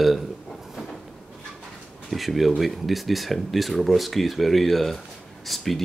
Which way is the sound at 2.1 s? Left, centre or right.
Centre.